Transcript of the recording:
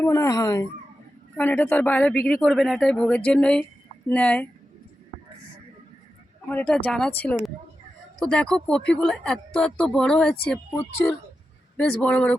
মনে হয়, কারণ এটা তো আর বাইরে বিক্রি করবে না, এটাই ভোগের জন্যই নেয়। আমার এটা জানা ছিল না। তো দেখো কপিগুলো এত এত বড় হয়েছে, প্রচুর বেশ বড় বড়।